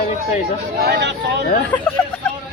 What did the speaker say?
विकतोय इथं? हं?